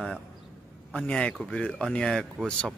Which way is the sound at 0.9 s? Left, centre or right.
Centre.